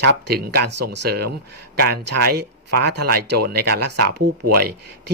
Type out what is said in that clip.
ชับถึงการส่งเสริมการใช้ฟ้าทะลายโจรในการรักษาผู้ป่วย